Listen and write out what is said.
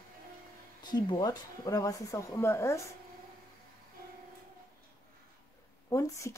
Keyboard oder was es auch immer ist. Und